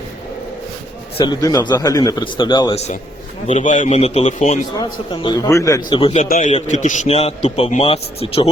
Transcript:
Ця людина взагалі не представлялася. Вириває мене телефон, виглядає як тітушня, тупо в масці. Чого?